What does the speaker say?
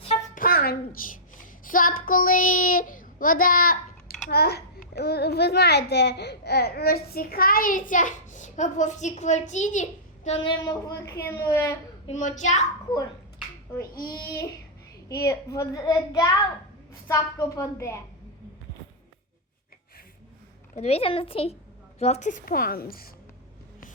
Sponge. Щоб коли вода, ви знаєте, розтікається по всій квартирі, то не викинули мочалку і вода в сап пропаде. Подивіться на цей жовтий sponge.